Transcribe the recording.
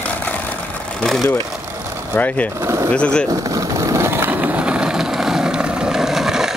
You can do it. Right here. This is it.